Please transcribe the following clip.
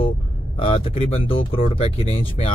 तकरीबन 2 करोड़ रुपए की रेंज में।